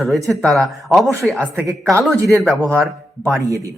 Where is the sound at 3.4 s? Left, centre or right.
Right.